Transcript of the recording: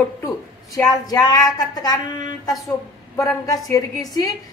పొట్టు చాలా జాగ్రత్తగా అంత శుభ్రంగా చెరిగేసి.